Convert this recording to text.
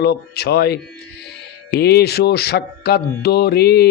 শ্লোক 6। এসো সাক্ষাদ্য রে।